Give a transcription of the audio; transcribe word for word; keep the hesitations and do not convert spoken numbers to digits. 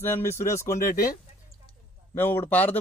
నేను మీ సురేష్ కొండేటి. మేము ఇప్పుడు పారద.